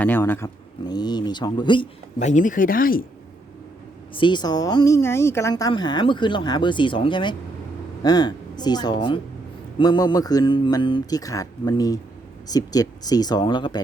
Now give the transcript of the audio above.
Channel นะครับ นี่มีช่องด้วย เฮ้ย ใบนี้ไม่เคยได้ 42 นี่ไงกำลังตามหาเมื่อคืนเราหาเบอร์ 42 ใช่ไหม42เมื่อคืนมันที่ขาดมันมี 17 42 แล้วก็